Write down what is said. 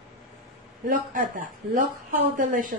Look at that. Look how delicious.